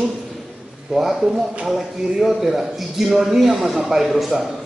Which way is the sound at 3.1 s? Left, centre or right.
Centre.